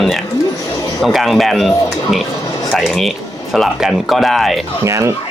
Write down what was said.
เนี่ย ตรงกลางแบนนี่ใส่อย่างนี้สลับกันก็ได้ งั้น